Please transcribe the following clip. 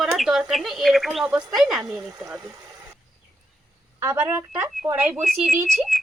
করার দরকার নেই, এরকম অবস্থায় নামিয়ে নিতে হবে। আবারও একটা কড়াই বসিয়ে দিয়েছি।